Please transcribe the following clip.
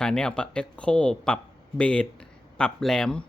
Channel ปรับ Echo ปรับเบสปรับแหลม